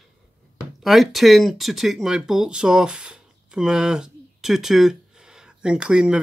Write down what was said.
I tend to take my bolts off from a 2-2 and clean maybe.